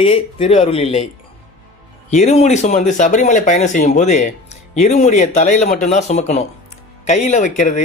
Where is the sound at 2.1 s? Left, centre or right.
Left.